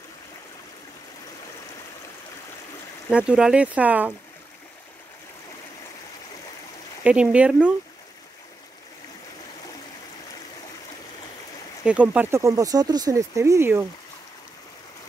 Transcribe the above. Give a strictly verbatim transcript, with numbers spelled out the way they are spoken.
Naturaleza en invierno que comparto con vosotros en este vídeo.